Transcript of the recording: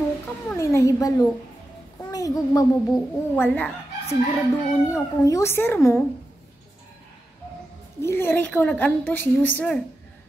Kamo ni nahibalo kung nahigugma mo buo wala. Siguraduon niyo kung user mo, dili ra ikaw nag-antos user.